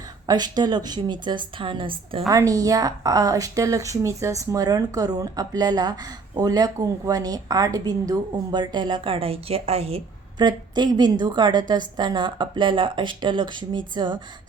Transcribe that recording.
अष्टलक्ष्मीचं स्थान असतं आणि या अष्टलक्ष्मीचं स्मरण करून आपल्याला ओल्या कुंकवाने 8 बिंदू उंबरठ्याला काढायचे आहेत. प्रत्येक बिंदू काढत असताना आपल्याला अष्टलक्ष्मीचं